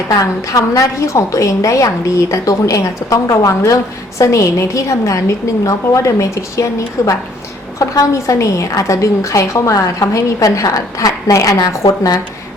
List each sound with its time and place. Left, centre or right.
0.1 s a woman's voice: left